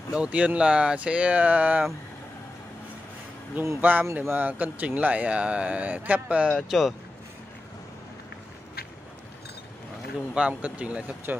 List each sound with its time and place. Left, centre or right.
0.1 s speech: centre
3.8 s speech: right
4.4 s speech: right
6.5 s speech: centre
10.3 s speech: centre